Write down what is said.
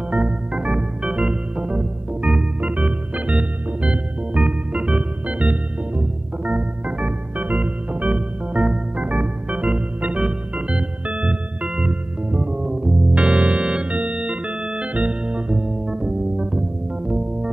(no speech)